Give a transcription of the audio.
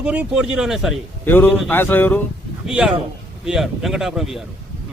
40నే sir. ఎవరు నాగేశ్వరరావు? ఎవరు? VR Venkatapuram VR.